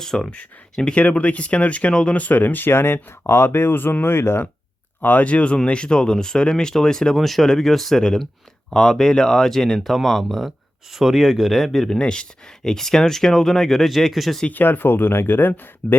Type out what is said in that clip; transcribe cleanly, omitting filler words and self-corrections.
Sormuş. Şimdi bir kere burada ikizkenar üçgen olduğunu söylemiş. Yani AB uzunluğuyla AC uzunluğunun eşit olduğunu söylemiş. Dolayısıyla bunu şöyle bir gösterelim. AB ile AC'nin tamamı soruya göre birbirine eşit. İkizkenar üçgen olduğuna göre C köşesi 2 alfa olduğuna göre B